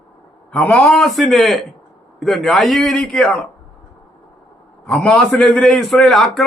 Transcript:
ഹമാസിനെ ഇത് ന്യായീകരിക്കുകയാണ്. ഹമാസിനെതിരെ ഇസ്രയേൽ.